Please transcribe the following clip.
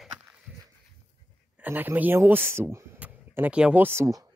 Ennek meg ilyen hosszú. Ennek ilyen hosszú.